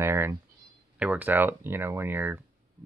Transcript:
There, and it works out, you know, when you're